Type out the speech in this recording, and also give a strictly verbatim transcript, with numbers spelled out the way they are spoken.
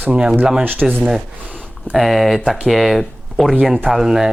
Wspomniałem, dla mężczyzny e, takie orientalne.